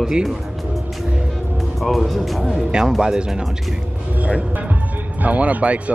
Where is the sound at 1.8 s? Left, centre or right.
Centre.